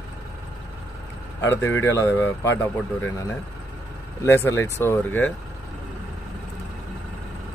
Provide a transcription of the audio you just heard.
அடுத்த வீடியோவில் அதை பாட்டாக போட்டு வரேன் நான். Laser light show இருக்குது.